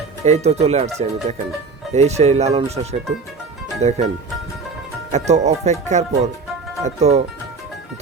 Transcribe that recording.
এই তো চলে আসছি আমি, দেখেন এই সেই লালন শাহ সেতু। দেখেন এত অপেক্ষার পর, এত।